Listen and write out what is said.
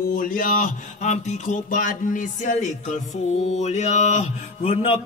Yeah. And pick up badness, you little fool, yeah. Run up.